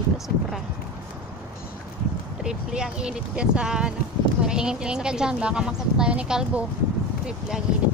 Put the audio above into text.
Dito sobra. Triple ang init dyan sa ano. May tingin-tingin ka dyan, baka makita tayo ni Kalbo. Triple ang init.